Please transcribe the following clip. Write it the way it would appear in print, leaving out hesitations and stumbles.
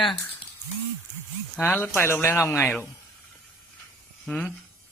ฮะรถไฟล้มแล้วทำไงลูก หืม